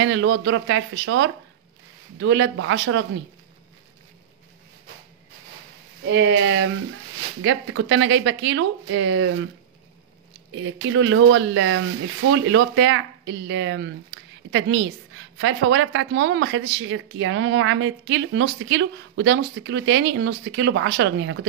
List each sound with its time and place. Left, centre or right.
0.0 s speech: right
6.0 s speech: right
10.5 s speech: right